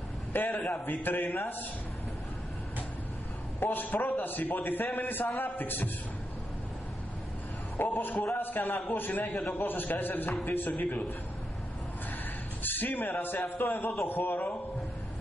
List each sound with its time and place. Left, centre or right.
0.3 s a man's voice: left
3.5 s a man's voice: left
7.8 s a man's voice: left
12.6 s a man's voice: left